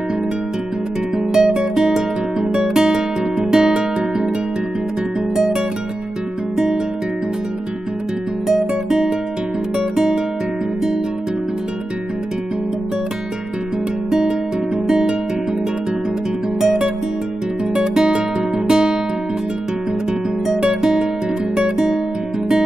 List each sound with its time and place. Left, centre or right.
1.1 s music: centre
5.3 s music: centre
8.5 s guitar: centre
14.9 s music: centre
16.6 s music: right
18.7 s guitar: centre
20.4 s guitar: centre